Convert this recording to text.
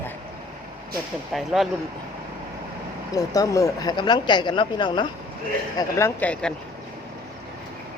เกิดกันไปรอลุ้น มือต่อมือให้กำลังใจกันเนาะพี่น้องเนาะให้กำลังใจกัน